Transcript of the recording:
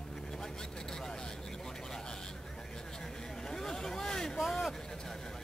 Give us away, boss!